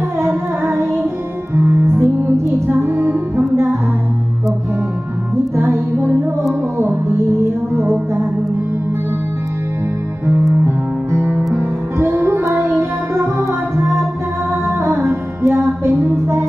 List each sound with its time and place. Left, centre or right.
0.2 s music: right
5.6 s music: right
10.6 s music: right
15.4 s music: right